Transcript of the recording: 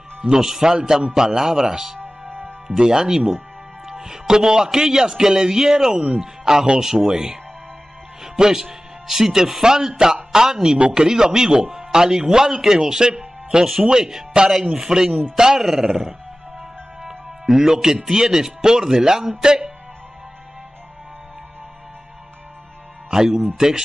Nos faltan palabras de ánimo, como aquellas que le dieron a Josué. Pues si te falta ánimo, querido amigo, al igual que Josué, para enfrentar lo que tienes por delante, hay un texto.